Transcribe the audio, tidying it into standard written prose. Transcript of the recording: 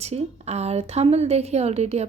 আর thumbnail দেখে already.